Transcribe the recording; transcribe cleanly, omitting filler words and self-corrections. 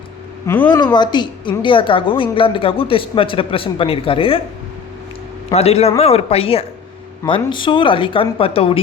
3 வாட்டி இந்தியாவுக்காகவும் இங்கிலாந்துக்காகவும் test match represent பண்ணியிருக்காரு. அது இல்லாமல் ஒரு பையன் மன்சூர் அலிகான் பத்தௌடி.